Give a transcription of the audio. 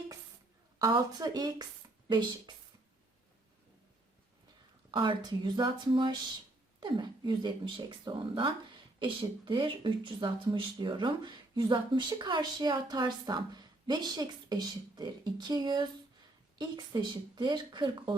6x, 5x artı 160 değil mi? 170 eksi 10'dan eşittir 360 diyorum. 160'ı karşıya atarsam 5x eşittir 200, x eşittir 40.